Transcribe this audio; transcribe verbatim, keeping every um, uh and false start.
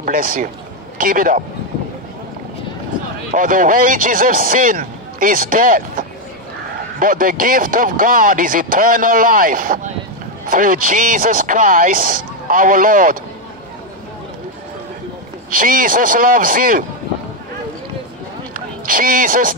Bless you. Keep it up. For the wages of sin is death, but the gift of God is eternal life through Jesus Christ our Lord. Jesus loves you. Jesus